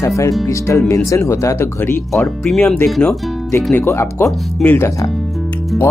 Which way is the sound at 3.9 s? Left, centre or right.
Left.